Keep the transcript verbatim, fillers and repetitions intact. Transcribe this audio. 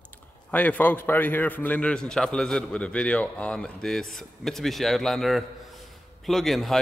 Hiya folks, Barry here from Linders in Chapelizod with a video on this Mitsubishi Outlander plug-in hybrid.